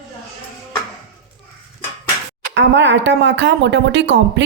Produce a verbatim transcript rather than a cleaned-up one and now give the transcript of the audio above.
আমার আটা মাখা মোটামুটি কমপ্লিট।